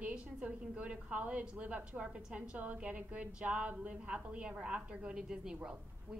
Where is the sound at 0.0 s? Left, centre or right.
Centre.